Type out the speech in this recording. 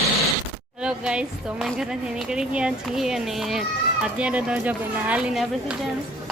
Hello guys, તો અમે ઘરેથી નીકળી ગયા છીએ અને અત્યારે તો જો પહેલાં હાલીને આપણે શું જવાનું.